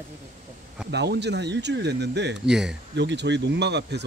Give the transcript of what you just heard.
나온 지는 한 일주일 됐는데 예. 여기 저희 농막 앞에서.